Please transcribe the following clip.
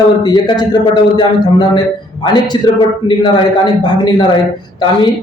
एका चित्रपटावरती आम्ही थांबणार नाहीत. अनेक चित्रपट निघणार आहेत, अनेक भाग निघणार आहेत. तर आम्ही.